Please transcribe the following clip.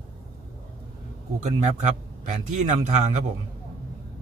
Google Map ครับ แผนที่นำทางครับผม